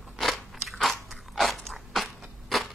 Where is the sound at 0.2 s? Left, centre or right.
Centre.